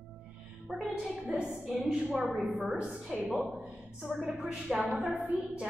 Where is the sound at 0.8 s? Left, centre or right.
Centre.